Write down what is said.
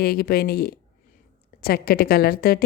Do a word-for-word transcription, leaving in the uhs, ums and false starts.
వేగిపోయినాయి. చక్కటి కలర్ తోటి.